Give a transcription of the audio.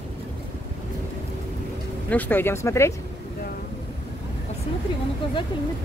Ну что, идем смотреть? Да. А смотри, вон указательный.